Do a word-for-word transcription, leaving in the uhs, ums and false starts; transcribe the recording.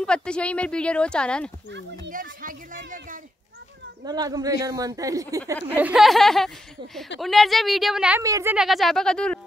पत्तो छ मेरे वीडियो रोज आनन। नलागुम रे मन। उनीहरू चाहिँ भिडियो बनायो, मेरो चाहिँ नका चापा कतुर।